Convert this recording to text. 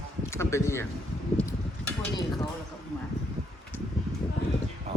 มันเป็นอีหยัง ผู้นี้เขาแล้วก็มา อ๋